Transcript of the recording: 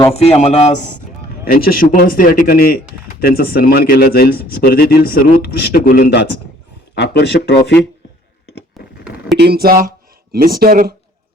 Trophy आम्हाला यांच्या शुभ हस्ते या ठिकाणी त्यांचा सन्मान केला जाईल. स्पर्धेतील सर्वोत्कृष्ट गोलंदाज, आकर्षक ट्रॉफी टीमचा मिस्टर.